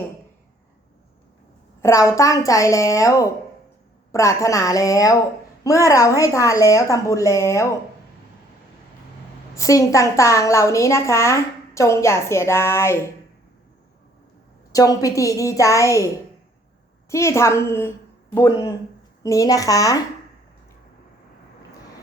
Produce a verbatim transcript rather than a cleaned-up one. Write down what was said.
เราตั้งใจแล้ว ปรารถนาแล้ว เมื่อเราให้ทานแล้วทำบุญแล้ว สิ่งต่างๆเหล่านี้นะคะ จงอย่าเสียดาย จงปิติดีใจ ที่ทำบุญนี้นะคะ